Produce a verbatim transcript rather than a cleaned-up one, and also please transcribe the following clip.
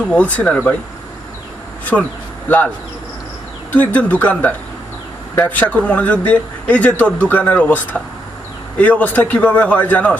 বলছি না রে ভাই। শোন লাল, তুই একজন দোকানদার, ব্যবসা কর মনোযোগ দিয়ে। এই যে তোর দোকানের অবস্থা, এই অবস্থা কিভাবে হয় জানো?